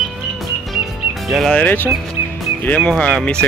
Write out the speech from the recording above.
Y a la derecha iremos a mi